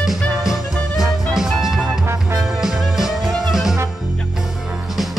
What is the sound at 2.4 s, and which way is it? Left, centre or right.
Music, centre.